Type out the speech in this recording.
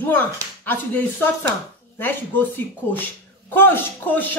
Do am as you dey insult am, na she go see coach. Coach coach.